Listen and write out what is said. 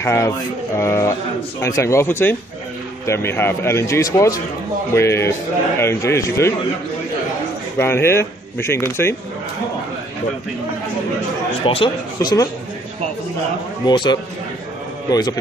Have anti-tank rifle team. Then we have LMG squad with LMG, as you do. Round here, machine gun team. Spotter or something. Mortar. Well, he's up in